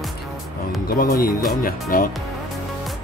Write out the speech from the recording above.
Rồi, các bác có nhìn rõ không nhỉ? Đó.